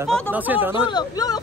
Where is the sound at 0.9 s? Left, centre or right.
Centre.